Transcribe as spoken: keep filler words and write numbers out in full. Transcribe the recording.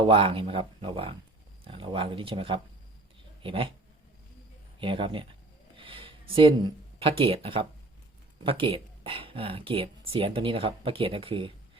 วางเห็นไหมครับ เราวาง เราวางตรงนี้ใช่ไหมครับ เห็นไหม เห็นไหมครับเนี่ย เส้นพระเกศนะครับ พระเกศ เกศเสียนตัวนี้นะครับ พระเกศก็คือ